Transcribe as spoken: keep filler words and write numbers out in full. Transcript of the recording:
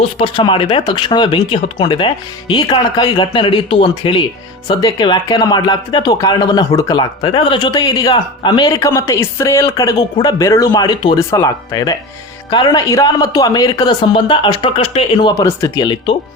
ಸ್ಪರ್ಶ ಮಾಡಿದೆ, ತಕ್ಷಣವೇ ಬೆಂಕಿ ಹೊತ್ಕೊಂಡಿದೆ. ಈ ಕಾರಣಕ್ಕಾಗಿ ಘಟನೆ ನಡೆಯಿತು ಅಂತ ಹೇಳಿ ಸದ್ಯಕ್ಕೆ ವ್ಯಾಖ್ಯಾನ ಮಾಡಲಾಗ್ತಿದೆ ಅಥವಾ ಕಾರಣವನ್ನು ಹುಡುಕಲಾಗ್ತಾ ಇದೆ. ಅದರ ಜೊತೆಗೆ ಇದೀಗ ಅಮೆರಿಕ ಮತ್ತೆ ಇಸ್ರೇಲ್ ಕಡೆಗೂ ಕೂಡ ಬೆರಳು ಮಾಡಿ ತೋರಿಸಲಾಗ್ತಾ ಇದೆ. ಕಾರಣ, ಇರಾನ್ ಮತ್ತು ಅಮೆರಿಕದ ಸಂಬಂಧ ಅಷ್ಟಕ್ಕಷ್ಟೇ ಎನ್ನುವ ಪರಿಸ್ಥಿತಿಯಲ್ಲಿತ್ತು.